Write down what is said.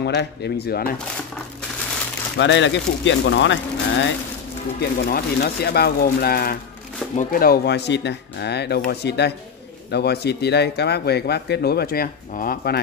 Vào đây để mình rửa này. Và đây là cái phụ kiện của nó này. Đấy, phụ kiện của nó thì nó sẽ bao gồm là một cái đầu vòi xịt này. Đấy, đầu vòi xịt đây. Đầu vòi xịt thì đây các bác về các bác kết nối vào cho em. Đó, con này.